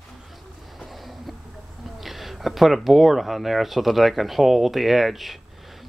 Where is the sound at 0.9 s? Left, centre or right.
Centre.